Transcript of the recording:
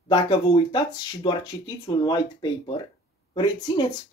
Dacă vă uitați și doar citiți un white paper, rețineți.